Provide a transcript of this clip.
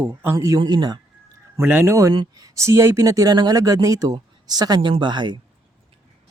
Ang iyong ina." Mula noon, siya ay pinatira ng alagad na ito sa kanyang bahay.